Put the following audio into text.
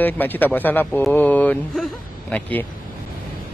Makcik tak buat salah pun. Okey.